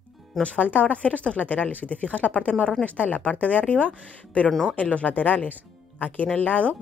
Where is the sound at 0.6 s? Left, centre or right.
Left.